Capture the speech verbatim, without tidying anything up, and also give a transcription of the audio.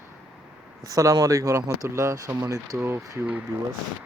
আসসালামু আলাইকুম রহমতুল্লাহ। সম্মানিত ফিউ ভিউয়ার্স।